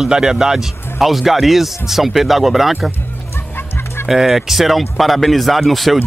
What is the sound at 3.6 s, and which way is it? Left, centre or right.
Fowl, left.